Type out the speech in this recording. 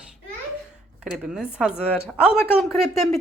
Krebimiz hazır. Al bakalım krepten bir.